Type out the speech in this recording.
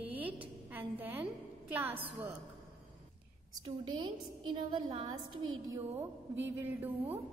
Date and then classwork. Students, in our last video, we will do